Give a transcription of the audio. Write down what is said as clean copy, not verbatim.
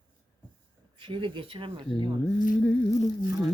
Şeyle geçiremedim. Ne var?